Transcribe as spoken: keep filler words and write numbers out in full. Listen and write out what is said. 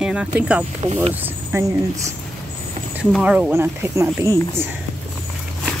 And I think I'll pull those onions tomorrow when I pick my beans.